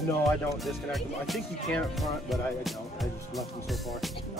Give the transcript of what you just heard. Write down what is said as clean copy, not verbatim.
No, I don't disconnect them. I think you can up front, but I don't. I just left them so far.